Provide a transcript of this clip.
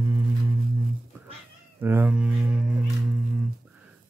Ram.